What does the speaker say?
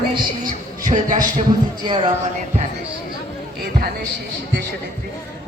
শীষ শহীদ রাষ্ট্রপতি জিয়াউর রহমানের ধানের শীষ। এই ধানের শীষ দেশনেত্রী।